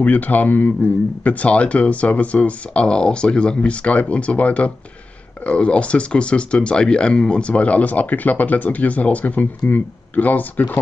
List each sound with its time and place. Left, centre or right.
0.0 s speech: left